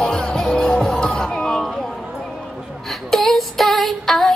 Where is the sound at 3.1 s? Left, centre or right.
Centre.